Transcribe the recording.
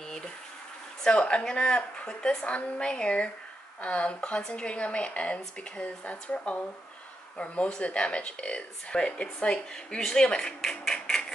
So I'm gonna put this on my hair, concentrating on my ends because that's where all or most of the damage is. But it's like, usually I'm like,